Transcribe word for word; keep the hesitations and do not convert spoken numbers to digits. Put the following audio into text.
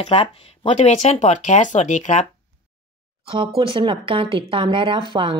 นะครับ Motivation Podcast สวัสดีครับ ขอบคุณสำหรับการติดตามและรับฟัง